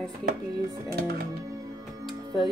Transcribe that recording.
Escapees in Philly.